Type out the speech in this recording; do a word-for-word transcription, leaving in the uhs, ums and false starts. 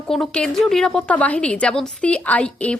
কোনো কেন্দ্রীয় নিরাপত্তা বাহিনী যেমন সিআইএ।